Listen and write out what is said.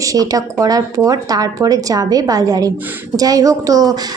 সেটা করার পর তারপরে যাবে বাজারে। যাই হোক, তো।